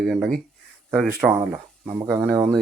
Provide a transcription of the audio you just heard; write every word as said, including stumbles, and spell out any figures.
ഉണ്ടെങ്കിൽ ചിലർക്ക് ഇഷ്ടമാണല്ലോ. നമുക്കങ്ങനെ ഒന്നും.